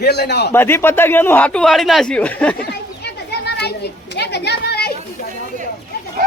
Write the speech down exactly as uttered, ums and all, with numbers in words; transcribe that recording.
બધી પતંગોનું હાટું વાળી નાખ્યું. એક હજાર. એક હજાર.